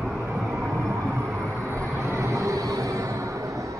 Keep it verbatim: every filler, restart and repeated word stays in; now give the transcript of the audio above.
(no speech)